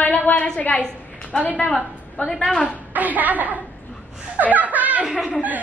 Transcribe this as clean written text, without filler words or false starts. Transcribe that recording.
Nakuha na siya, guys. Pakita mo. Pakita mo.